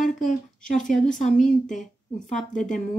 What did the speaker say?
Parcă și-ar fi adus aminte un fapt de demult.